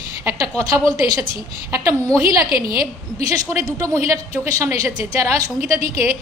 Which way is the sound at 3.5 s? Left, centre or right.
Right.